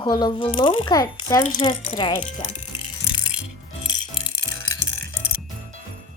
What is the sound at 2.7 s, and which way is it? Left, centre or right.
Music, centre.